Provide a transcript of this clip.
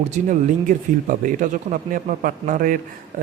Original লিঙ্গের feel পাবে। এটা যখন আপনি আপনার পার্টনারের